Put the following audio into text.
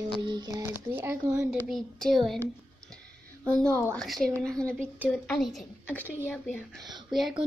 You guys, we are going to be doing, well, no, actually we're not going to be doing anything. Actually, yeah, we are. We are going